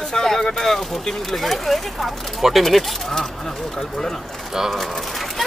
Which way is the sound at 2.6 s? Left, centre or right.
Centre.